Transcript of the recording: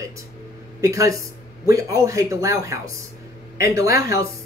Because we all hate the Loud House. And the Loud House